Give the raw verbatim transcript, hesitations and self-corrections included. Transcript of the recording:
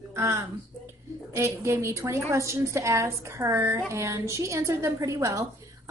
Um, it gave me twenty questions to ask her, and she answered them pretty well.